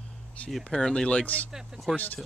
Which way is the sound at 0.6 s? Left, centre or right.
Centre.